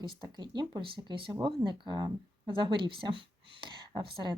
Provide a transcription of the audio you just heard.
Якийсь такий імпульс, якийсь вогник загорівся всередині.